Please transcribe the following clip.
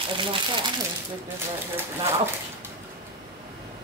As a matter of fact, I'm gonna sit this right here for now.